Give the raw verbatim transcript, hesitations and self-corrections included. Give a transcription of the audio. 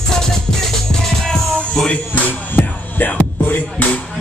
Booty me down, down, booty me.